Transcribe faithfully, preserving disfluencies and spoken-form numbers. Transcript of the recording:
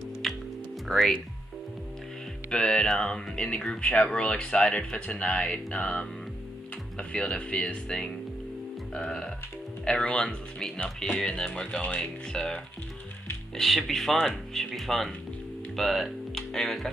Great. But, um, in the group chat, we're all excited for tonight. Um, the Field of Fears thing. Uh, everyone's meeting up here, and then we're going, so it should be fun. Should be fun. But anyways, guys.